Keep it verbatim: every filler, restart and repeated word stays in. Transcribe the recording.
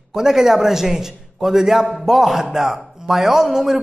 Quando é que ele é abrangente? Quando ele aborda o maior número